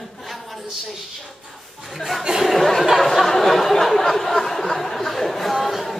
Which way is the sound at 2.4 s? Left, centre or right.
Centre.